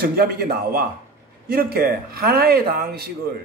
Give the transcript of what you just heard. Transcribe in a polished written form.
전개하면 이게 나와. 이렇게 하나의 다항식을.